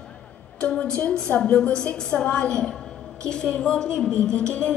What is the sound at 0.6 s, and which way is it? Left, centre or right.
A woman's voice, centre.